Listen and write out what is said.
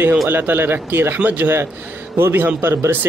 हों। अल्लाह ताला की रहमत जो है वो भी हम पर बरसे।